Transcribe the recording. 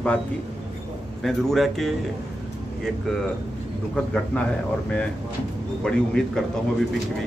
बात की। मैं ज़रूर है कि एक दुखद घटना है और मैं बड़ी उम्मीद करता हूँ अभी भी कि।